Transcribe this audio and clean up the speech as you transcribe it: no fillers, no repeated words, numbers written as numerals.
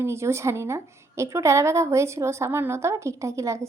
নিজেও জানি না। একটু টেরা বেঁকা হয়েছিল সামান্য, তবে ঠিকঠাকই লাগছে।